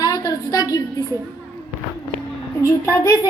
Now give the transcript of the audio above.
তোর জুতা গিফট দিছে। জুতা দিছে।